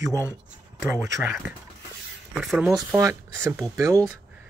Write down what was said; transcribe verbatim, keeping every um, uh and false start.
You won't throw a track. But for the most part, simple build.